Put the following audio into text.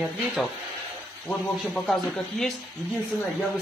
Ответил. Вот, в общем, показываю, как есть. Единственное, я